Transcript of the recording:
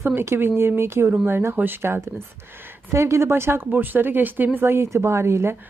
2022 yorumlarına hoş geldiniz. Sevgili Başak Burçları, geçtiğimiz ay itibariyle